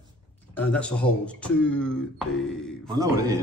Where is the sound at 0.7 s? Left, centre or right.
Centre.